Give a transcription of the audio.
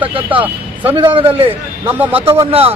ಸಂವಿಧಾನದಲ್ಲಿ ನಮ್ಮ ಮತವನ್ನ.